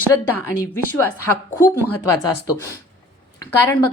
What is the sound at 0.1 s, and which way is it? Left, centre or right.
Speech, centre.